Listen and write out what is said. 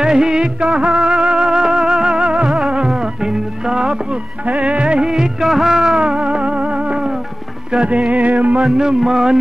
ही कहाँ, इंसाफ है ही कहाँ, करें मन।